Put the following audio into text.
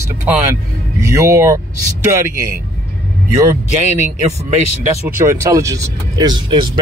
Upon your studying, your gaining information. That's what your intelligence is.